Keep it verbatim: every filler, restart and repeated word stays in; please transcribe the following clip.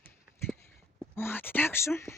От, так що.